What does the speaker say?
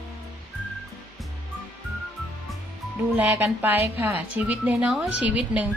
ดูแลกันไปค่ะ ชีวิตน้อยๆชีวิตหนึ่ง